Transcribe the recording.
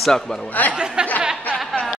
Suck, by the way.